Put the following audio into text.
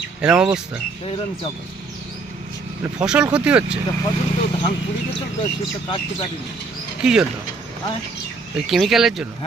এরকম অবস্থা। তো এরকম কি অবস্থা। মানে ফসল ক্ষতি হচ্ছে। তা ফসল তো ধান পুড়ে গেছে, তো সে তো কাটতে পারিনি। কি জন্য? হ্যাঁ। ওই কেমিক্যালের জন্য।